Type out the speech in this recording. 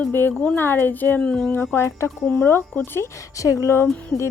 বেগুন আর এই যে কয়েকটা কুমড়ো কুচি সেগুলো দিয়ে।